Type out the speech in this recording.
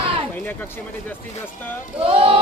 पहिल्या कक्षेमध्ये जास्तीत जास्त.